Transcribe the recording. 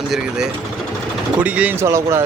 இருக்குது. குடிக்கலின்னு சொல்லக்கூடாது.